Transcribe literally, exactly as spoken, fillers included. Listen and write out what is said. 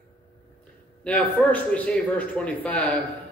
Now, first we see in verse twenty-five.